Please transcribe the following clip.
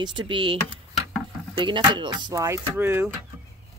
Needs to be big enough that it'll slide through.